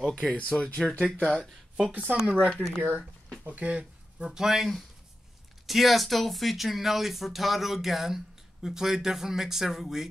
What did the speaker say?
Okay, so here, take that. Focus on the record here. Okay, we're playing Tiesto featuring Nelly Furtado again. We play a different mix every week.